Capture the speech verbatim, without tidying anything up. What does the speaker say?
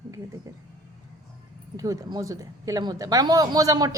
घेऊ दे घेऊ द्या, मोजू द्या तिला, मोजू द्या बाळा, मो मोजा मोठे.